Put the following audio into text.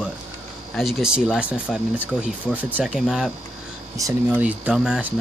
But as you can see, last night 5 minutes ago, he forfeited second map. He's sending me all these dumbass